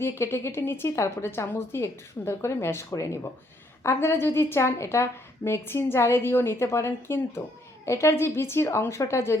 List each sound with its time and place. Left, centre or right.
0.0 s a woman's voice: left